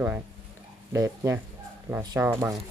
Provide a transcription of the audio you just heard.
Các bạn, đẹp nha, lò xo bằng.